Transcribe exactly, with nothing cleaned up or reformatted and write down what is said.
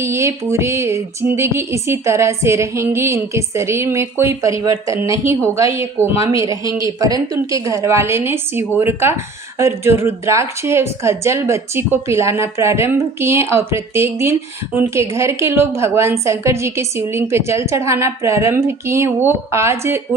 ये पूरे ज़िंदगी इसी तरह से रहेंगी, इनके शरीर में कोई परिवर्तन नहीं होगा, ये कोमा में रहेंगे। परंतु उनके घर वाले ने सीहोर का और जो रुद्राक्ष है उसका जल बच्ची को पिलाना प्रारंभ किए और प्रत्येक दिन उनके घर के लोग भगवान शंकर जी के शिवलिंग पे जल चढ़ाना प्रारंभ किए। वो आज।